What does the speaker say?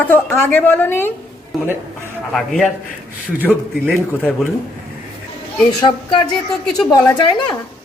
তো আগে বলনি। মানে আগে আর সুযোগ দিলেন কোথায় বলুন? এসব কাজে তো কিছু বলা যায় না।